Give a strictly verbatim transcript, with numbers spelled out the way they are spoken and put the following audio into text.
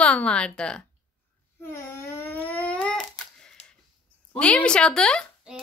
Olanlardı. Neymiş adı?